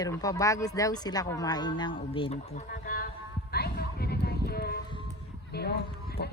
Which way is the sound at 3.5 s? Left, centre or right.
Left.